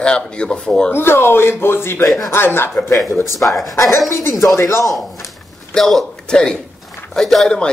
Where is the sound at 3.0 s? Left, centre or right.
Left.